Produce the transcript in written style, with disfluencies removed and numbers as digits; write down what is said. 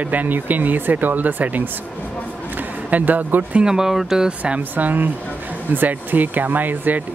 Then you can reset all the settings. And the good thing about Samsung Z3 camera is that